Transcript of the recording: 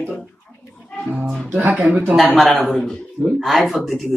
তো হ্যাঁ, কেন করতে? ডাক মারা ন ফরিবো। আঁই পদ্ধতি।